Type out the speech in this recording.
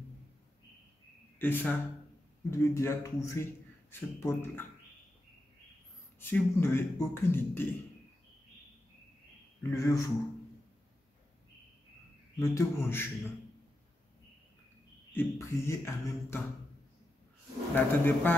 Et ça, vous devez déjà trouver cette porte-là. Si vous n'avez aucune idée, levez-vous, mettez-vous en genoux et priez en même temps. N'attendez pas.